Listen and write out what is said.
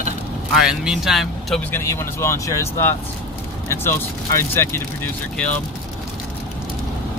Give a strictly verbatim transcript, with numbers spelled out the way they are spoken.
All right, in the meantime, Toby's gonna eat one as well and share his thoughts. And so our executive producer, Caleb.